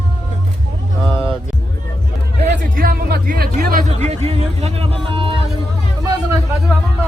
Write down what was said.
아, 네, 뒤에 한 번만, 뒤에 봐주세요. 뒤에, 뒤에, 사진 한 번만. 한 번만 더 마지막 한 번만.